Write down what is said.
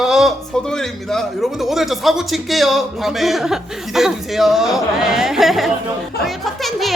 서도일입니다. 여러분들 오늘 저 사고 칠게요. 밤에 기대해 주세요. 네. 여기 커튼 뒤에.